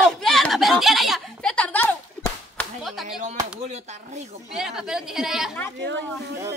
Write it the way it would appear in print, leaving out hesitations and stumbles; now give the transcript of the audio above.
Piedra, papel, tijera ya. Se tardaron. Ay, el lomo de Julio está rico. Piedra, papel o tijera ya.